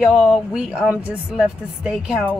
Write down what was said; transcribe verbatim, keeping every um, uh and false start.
Y'all, we um just left the steakhouse.